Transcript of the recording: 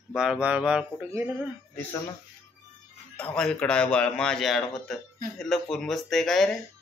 बाळ बाळ बाळ कुठं गेलं रे? दिसना. हा इकडं आहे बाळ, माझ्या आड होत लपून बसतंय काय रे?